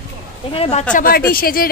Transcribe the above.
এখানে বাচ্চা পার্টি সেজে।